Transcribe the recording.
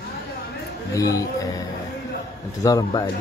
دي انتظارا بقى.